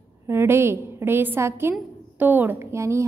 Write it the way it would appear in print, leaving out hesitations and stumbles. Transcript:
ड़े, ड़े साकिन तोड़, यानी।